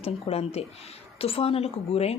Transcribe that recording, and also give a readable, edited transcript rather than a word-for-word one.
కూడా అంతే. తుఫానులకు గురై.